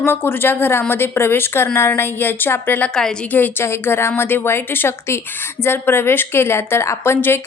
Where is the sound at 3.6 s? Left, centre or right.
Left.